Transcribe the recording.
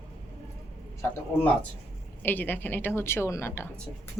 সাথে ওড়না আছে। এই যে দেখেন, এটা হচ্ছে ওড়নাটা।